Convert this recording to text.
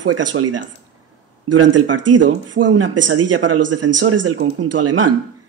Fue casualidad. Durante el partido, fue una pesadilla para los defensores del conjunto alemán.